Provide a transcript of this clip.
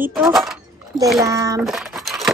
De la.